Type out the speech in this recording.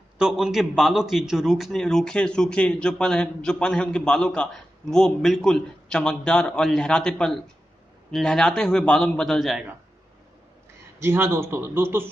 तो उनके बालों की जो रूखे सूखे जो पन है उनके बालों का, वो बिल्कुल चमकदार और लहराते हुए बालों में बदल जाएगा। जी हाँ दोस्तों।